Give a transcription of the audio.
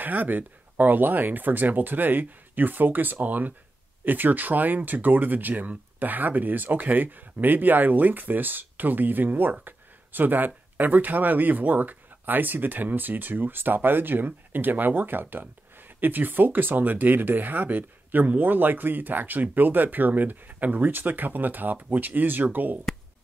Habit are aligned. For example, today, you focus on if you're trying to go to the gym, the habit is, okay, maybe I link this to leaving work so that every time I leave work, I see the tendency to stop by the gym and get my workout done. If you focus on the day-to-day habit, you're more likely to actually build that pyramid and reach the cup on the top, which is your goal.